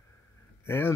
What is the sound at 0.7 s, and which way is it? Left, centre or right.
Speech, left.